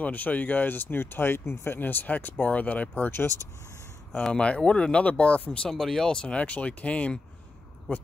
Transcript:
I wanted to show you guys this new Titan Fitness Hexbar that I purchased. I ordered another bar from somebody else and it actually came with